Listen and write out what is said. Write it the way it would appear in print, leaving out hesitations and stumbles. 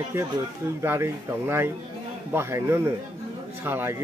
Khe bo twi barwi tongnai, bahaino no salai.